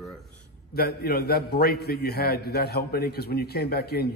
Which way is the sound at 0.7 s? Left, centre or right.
Left.